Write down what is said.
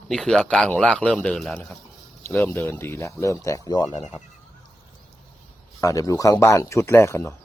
นี่คืออาการของรากเริ่มเดินแล้วนะครับ เริ่มเดินดีแล้ว เริ่มแตกยอดแล้วนะครับ เดี๋ยวดูข้างบ้านชุดแรกกันหน่อย